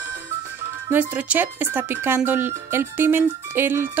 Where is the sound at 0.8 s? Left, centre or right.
Centre.